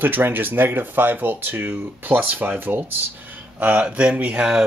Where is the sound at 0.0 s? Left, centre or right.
Right.